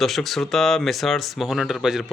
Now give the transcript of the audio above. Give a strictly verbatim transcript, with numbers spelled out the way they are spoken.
দর্শক শ্রোতা, মেসার্স মোহন এন্টারপ্রাইজের।